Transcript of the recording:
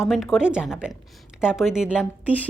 Comment করে জানাবেন। তারপরে দিয়ে দিলাম তিসি।